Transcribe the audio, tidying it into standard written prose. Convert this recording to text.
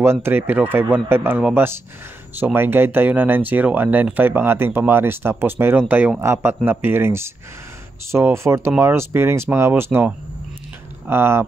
13 pero 515 ang lumabas. So may guide tayo na 90 and 95 ang ating pamaris, tapos mayroon tayong apat na pairings. So for tomorrow's pairings mga boss, no,